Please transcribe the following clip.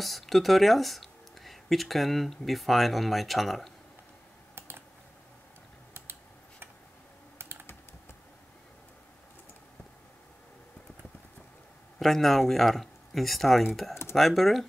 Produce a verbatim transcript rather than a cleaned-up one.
Tutorials, which can be found on my channel. Right now we are installing the library.